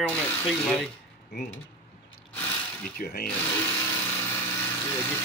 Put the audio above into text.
On that fillet. Mm-hmm. Get your hand over. Yeah, get